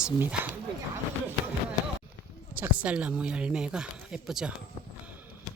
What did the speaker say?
있습니다. 작살나무 열매가 예쁘죠?